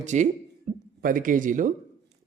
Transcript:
మిర్చి 10 కేజీలు.